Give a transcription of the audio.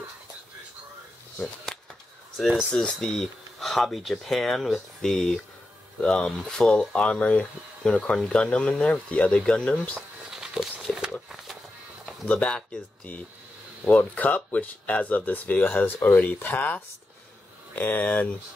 So this is the Hobby Japan with the full armor Unicorn Gundam in there with the other Gundams. Let's take a look. The back is the World Cup, which as of this video has already passed. And